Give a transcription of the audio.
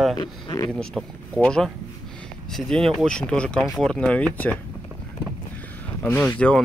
Видно, что кожа. Сиденье очень тоже комфортное, видите? Оно сделано.